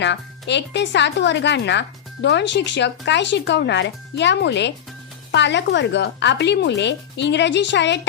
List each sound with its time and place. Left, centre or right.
0.0 s speech: left